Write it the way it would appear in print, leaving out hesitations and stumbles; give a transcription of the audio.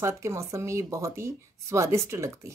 बरसात के मौसम में ये बहुत ही स्वादिष्ट लगती है।